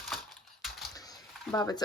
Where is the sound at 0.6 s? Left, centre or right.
Centre.